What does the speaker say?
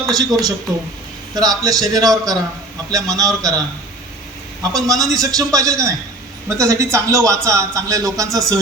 कशी करू शकतो? तर आपल्या शरीरावर करा, आपल्या मनावर करा. आपण मनाने सक्षम पाहिजे का नाही? मग त्यासाठी चांगलं वाचा, चांगल्या लोकांचा.